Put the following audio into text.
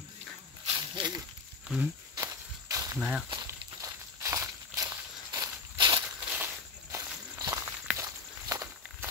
Ừ. Này à?